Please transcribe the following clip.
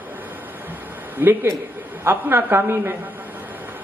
Lekin apna kami me.